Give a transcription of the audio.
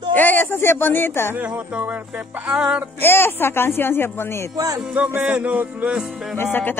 Ey, esa sí es bonita. Esa canción sí es bonita. Cuando menos lo esperaba. Esa que